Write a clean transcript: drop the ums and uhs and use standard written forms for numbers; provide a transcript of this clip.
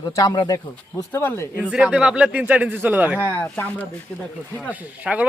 চামড়া দেখো, বুঝতে পারলে? ইঞ্চি দিয়ে মাপলে 3-4 ইঞ্চি চলে যাবে। হ্যাঁ, চামড়া দেখতে দেখো, ঠিক আছে। সাগর।